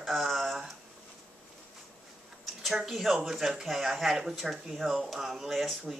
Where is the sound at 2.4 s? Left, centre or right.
Centre.